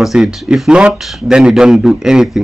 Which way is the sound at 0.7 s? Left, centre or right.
Centre.